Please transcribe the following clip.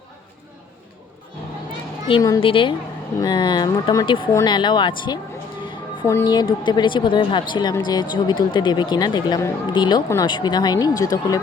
এই মন্দিরে মোটামুটি ফোন অ্যালাউ আছে, ফোন নিয়ে ঢুকতে পেরেছি। প্রথমে ভাবছিলাম যে ছবি তুলতে দেবে কিনা, দেখলাম দিল, কোনো অসুবিধা হয়নি। জুতো খুলে।